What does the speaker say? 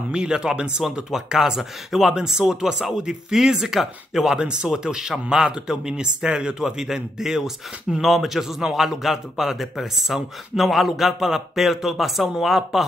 Família, estou abençoando a tua casa, eu abençoo a tua saúde física, eu abençoo o teu chamado, teu ministério, a tua vida em Deus. Em nome de Jesus, não há lugar para depressão, não há lugar para perturbação, não há